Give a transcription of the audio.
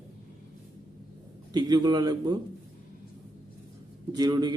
ডিগ্রিগুলো লিখবো 0 ডিগ্রি।